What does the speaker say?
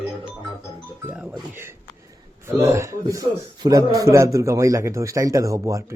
ইয়া বাদি। পুরা পুরা দুর্গা মাই লাগে তো, স্টাইলটা দেখো বওয়ার।